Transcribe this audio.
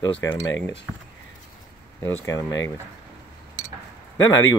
Those kind of magnets. Those kind of magnets. They're not even.